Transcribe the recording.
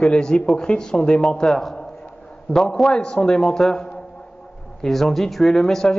Que les hypocrites sont des menteurs. Dans quoi ils sont des menteurs? Ils ont dit: tu es le messager.